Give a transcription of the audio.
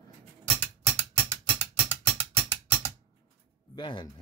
Then,